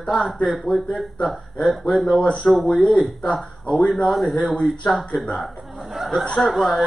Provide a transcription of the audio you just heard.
Tahte pwêhtêkta, êkwa nawasowiyêhta, awîna anihê wîcahkinak. Êkosi êkwa.